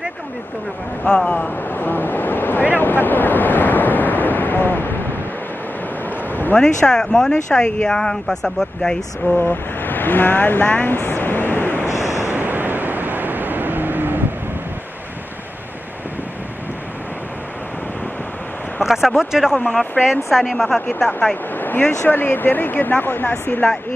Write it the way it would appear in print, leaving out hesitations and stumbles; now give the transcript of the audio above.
Itong dito nga ba? Oo. Ay na akong katulad. Oo. Mo ni siya iyang pasabot, guys, o nga Lang's Beach. Makasabot jud ako mga friends ani makakita kay usually diri gyud nako na sila.